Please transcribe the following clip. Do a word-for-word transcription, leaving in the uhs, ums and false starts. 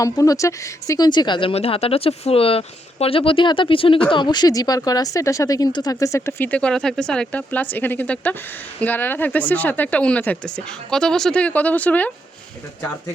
সম্পূর্ণ হচ্ছে সিকোয়েন্সি কাজের মধ্যে। হাতাটা হচ্ছে প্রজাপতি হাতা, পিছনে কিন্তু অবশ্যই জিপার করা আছে। এটার সাথে কিন্তু থাকতেছে একটা ফিতে করা থাকতেছে, আর একটা প্লাস এখানে কিন্তু একটা গারারা থাকতেছে, সাথে একটা উন্না থাকতেছে। কত বছর থেকে কত বছর ভাইয়া? এটা চার থেকে।